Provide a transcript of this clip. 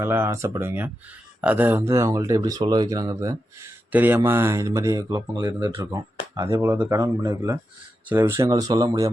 மேலே ஆசைப்படுவீங்க. அதை வந்து அவங்கள்ட்ட எப்படி சொல்ல வைக்கிறாங்கிறது தெரியாமல் இது மாதிரி குழப்பங்கள் இருந்துகிட்ருக்கும். அதே போல் வந்து கணவன் மனைவிக்குள்ளே சில விஷயங்கள் சொல்ல முடியாமல்.